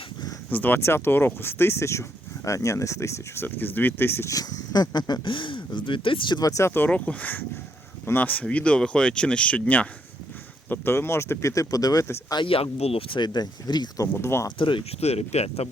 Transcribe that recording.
З 20-го року, з 1000, ні, не з 1000, все-таки з 2000. З 2020 року у нас відео виходить чи не щодня. Тобто ви можете піти подивитись, а як було в цей день. Рік тому, 2, 3, 4, 5 та.